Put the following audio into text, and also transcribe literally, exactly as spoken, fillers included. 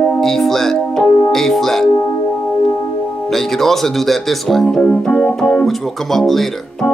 E flat, A flat. Now you can also do that this way, which will come up later.